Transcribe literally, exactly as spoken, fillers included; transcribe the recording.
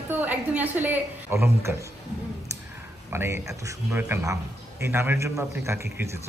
তো একদমই আসলে অলংকার, মানে এত সুন্দর একটা নাম, এই নামের জন্য আপনি কাকে কৃতিত্ব?